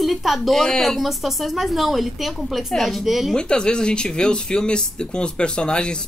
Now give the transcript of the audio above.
Facilitador para algumas situações, mas não, ele tem a complexidade dele. Muitas vezes a gente vê os filmes com os personagens.